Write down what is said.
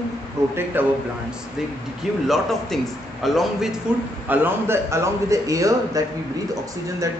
protect our plants. They give lot of things along with food, along with the air that we breathe, oxygen that.